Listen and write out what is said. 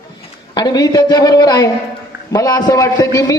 आणि मी त्यांच्याबरोबर आहे. मला असं वाटतं की मी.